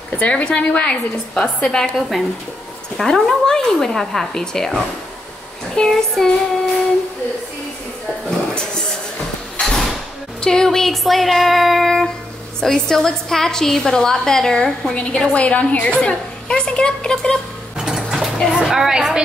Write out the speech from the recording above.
Because every time he wags, it just busts it back open. It's like, I don't know why he would have happy tail. Harrison. 2 weeks later. So he still looks patchy, but a lot better. We're gonna get a weight on Harrison. Harrison, get up, get up, get up. All right, it's been